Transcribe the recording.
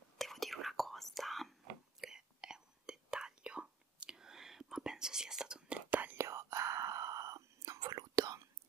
Devo dire una cosa, che è un dettaglio, ma penso sia stato un dettaglio non voluto.